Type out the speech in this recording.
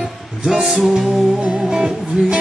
Dosłownie.